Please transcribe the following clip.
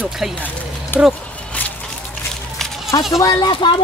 खैहा। रुक, हसुआ ले के।